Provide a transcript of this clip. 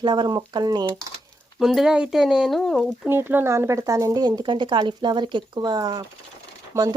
Cauliflower ముక్కల్ని ముందుగా అయితే నేను ఉప్పు నీటిలో నానబెడతానండి. ఎందుకంటే కాలీఫ్లవర్కి ఎక్కువ మందు.